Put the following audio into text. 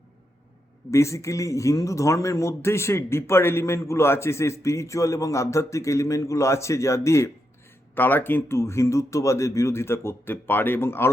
Basically Hindu ধর্মের মধ্যেই সেই ডিপার এলিমেন্টগুলো আছে, সেই স্পিরিচুয়াল এবং আধ্যাত্মিক এলিমেন্টগুলো আছে, যা দিয়ে তারা কিন্তু হিন্দুত্ববাদের বিরোধিতা করতে পারে এবং আরও।